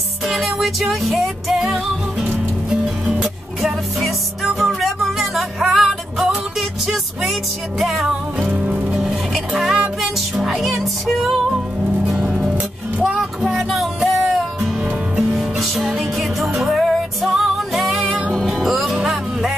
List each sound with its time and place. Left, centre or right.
0.3 s music: centre
7.8 s music: centre
8.4 s music: right
8.9 s music: centre
12.2 s music: right
13.0 s music: centre
15.3 s music: centre
16.8 s music: centre